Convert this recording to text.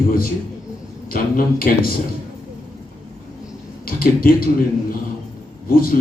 হয়েছে, তার নাম ক্যান্সার। তাকে দেখলেন না, বুঝলেন।